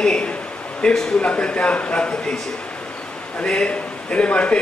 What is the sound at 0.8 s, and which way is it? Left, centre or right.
A man's voice, centre.